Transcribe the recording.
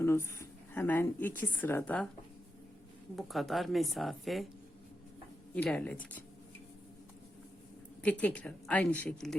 Hemen iki sırada bu kadar mesafe ilerledik. Ve tekrar aynı şekilde.